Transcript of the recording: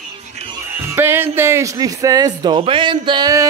Będę, jeśli chcę, zdobędę.